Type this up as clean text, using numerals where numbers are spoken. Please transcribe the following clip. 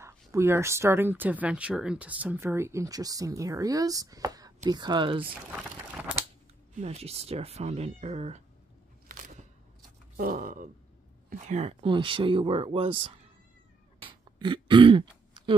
We are starting to venture into some very interesting areas because Magister found an error. Here, let me show you where it was. It